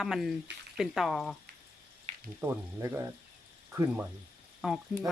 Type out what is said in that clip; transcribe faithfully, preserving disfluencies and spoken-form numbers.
มันเป็นตอ ต้นแล้วก็ขึ้นใหม่ อ๋อขึ้น